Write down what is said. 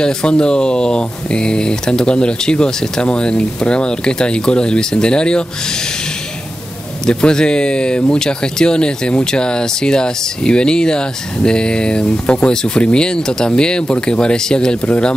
De fondo están tocando los chicos, estamos en el programa de orquestas y coros del Bicentenario. Después de muchas gestiones, de muchas idas y venidas, de un poco de sufrimiento también, porque parecía que el programa